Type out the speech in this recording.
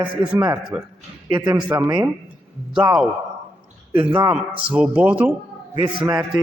Із мертвих і тим самим дав нам свободу від смерті.